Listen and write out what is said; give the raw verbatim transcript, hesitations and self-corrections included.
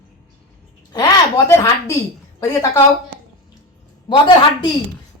হ্যাঁ, বদের হাড্ডি, ওইদিকে তাকাও, বদের হাড্ডি।